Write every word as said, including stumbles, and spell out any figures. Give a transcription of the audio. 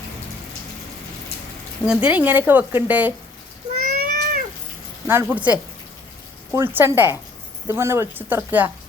എന്തിനാ ഇങ്ങനെയൊക്കെ വെക്കണ്ടേ? നാളെ പിടിച്ചേ, കുളിച്ചണ്ടേ? ഇത് മുന്നേ വിളിച്ച് തുറക്കുക.